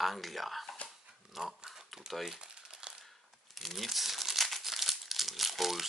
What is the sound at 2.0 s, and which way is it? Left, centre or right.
Speech, right.